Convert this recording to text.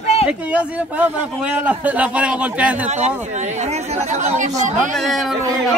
Es que yo sí no puedo, pero como ella la podemos golpear de todo. No me dejen.